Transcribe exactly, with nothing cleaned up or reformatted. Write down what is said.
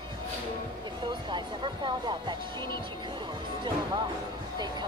If those guys ever found out that Shinichi Kudo is still alive, they'd come.